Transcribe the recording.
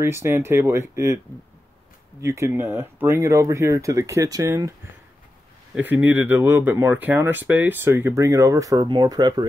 Freestand table. You can bring it over here to the kitchen if you needed a little bit more counter space, so you could bring it over for more preparation.